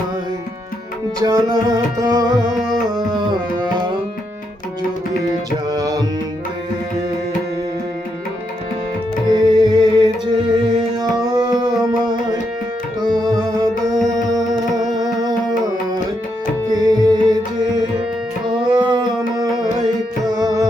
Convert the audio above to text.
জানাতাম যদি জানতে কে যে আমায় কাঁদায়, কে যে আমায়।